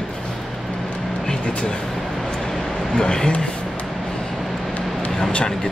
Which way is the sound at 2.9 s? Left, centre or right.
Centre.